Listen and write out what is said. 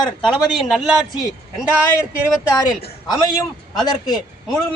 தளபதியின் நல்லாட்சி 2026 அமையும். அதற்கு முழு.